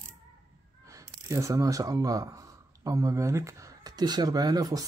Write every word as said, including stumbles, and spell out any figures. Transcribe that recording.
بياسه ما شاء الله اللهم بارك، كدير شي ربعة آلاف.